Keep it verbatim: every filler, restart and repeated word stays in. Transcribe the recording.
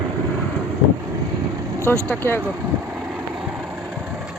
Coś takiego.